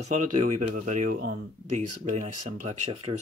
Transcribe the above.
I thought I'd do a wee bit of a video on these really nice Simplex shifters.